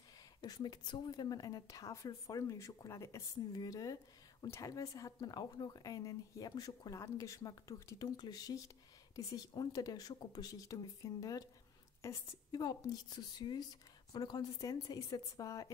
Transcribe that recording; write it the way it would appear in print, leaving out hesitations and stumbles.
Es schmeckt so, wie wenn man eine Tafel Vollmilchschokolade essen würde. Und teilweise hat man auch noch einen herben Schokoladengeschmack durch die dunkle Schicht, die sich unter der Schokobeschichtung befindet. Es ist überhaupt nicht zu süß. Von der Konsistenz her ist er zwar